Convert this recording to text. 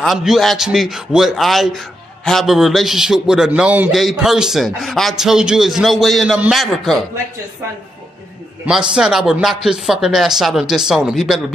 You asked me what I have a relationship with a known gay person. I told you it's no way in America. Neglect your son. My son, I will knock his fucking ass out and disown him. He better be.